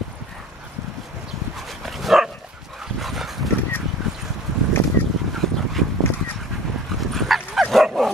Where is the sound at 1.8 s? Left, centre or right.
Centre.